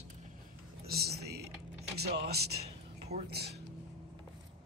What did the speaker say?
This is the exhaust ports.